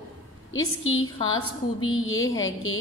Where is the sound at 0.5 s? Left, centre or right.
Left.